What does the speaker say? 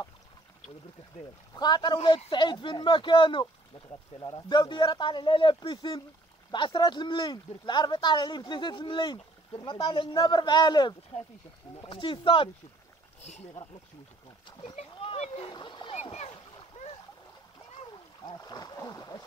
خاطر ولاد سعيد فين ما كانوا. داودي راه طالع على la piscine ب10 الملايين، العربي طالع عليه ب3 الملايين، حنا طالع لنا ب 4000. ما تخافيش أختي، اقتصاد. باش ما يغرقلكش وجهك.